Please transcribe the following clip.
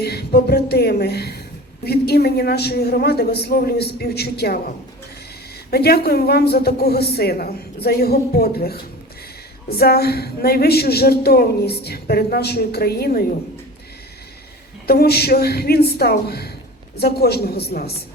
Побратими, від імені нашої громади висловлюю співчуття вам. Ми дякуємо вам за такого сина, за його подвиг, за найвищу жертовність перед нашою країною, тому що він став за кожного з нас.